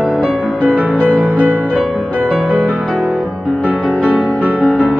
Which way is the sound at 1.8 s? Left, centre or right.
Centre.